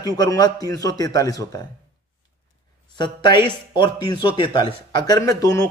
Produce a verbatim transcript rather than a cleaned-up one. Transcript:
क्यों करूंगा, तीन सौ तैंतालीस होता है। सत्ताईस और तीन सौ तैंतालीस, अगर मैं दोनों।